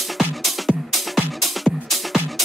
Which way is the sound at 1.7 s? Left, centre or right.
Left.